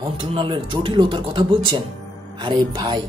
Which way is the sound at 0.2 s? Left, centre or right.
Centre.